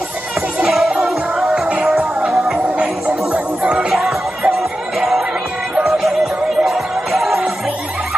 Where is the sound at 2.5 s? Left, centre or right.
Centre.